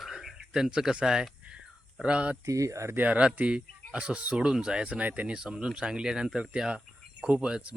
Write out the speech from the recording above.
त्यांचं कसं आहे, राती अर्ध्या राती असं सोडून जायचं नाही. त्यांनी समजून सांगितल्यानंतर त्या खूपच.